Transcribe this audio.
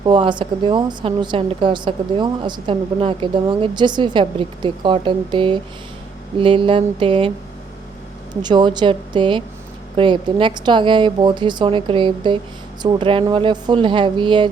پوا سکدے ہو، سانوں سینڈ کر سکدے ہو، اسیں تہانوں بنا کے دیواں گے جس وی فیبرک تے، کاٹن تے، لیلن تے، جارجٹ تے، کریپ تے۔ نیکسٹ آ گیا، ایہہ بہت ہی سوہنے کریپ دے سوٹ رہن والے، فل ہیوی ہے۔